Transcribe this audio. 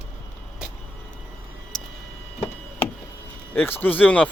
Ексклюзивна.